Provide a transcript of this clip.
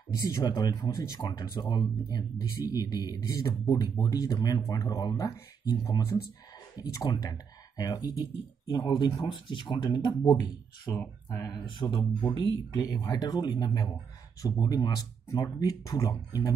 This is where the information is content. So all this is the body. Body is the main point where all the information is content. In all the information is contained in the body. So the body play a vital role in the memo. So body must not be too long in the.